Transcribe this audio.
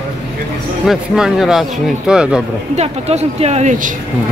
Ne smanji račun i to je dobro. Da, pa to sam htjela reći.